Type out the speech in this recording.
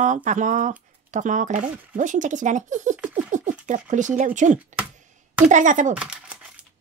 Paxmoq, to'qmoq qiladi. Bu shunchaki sizlarni qilib kulishinglar uchun improvizatsiya bu.